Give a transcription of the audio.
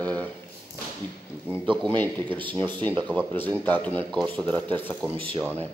i documenti che il signor Sindaco aveva presentato nel corso della terza commissione.